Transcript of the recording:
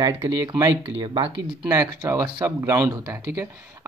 Light के लिए, एक माइक के लिए, बाकी जितना एक्स्ट्रा होगा सब ग्राउंड होता है, ठीक है।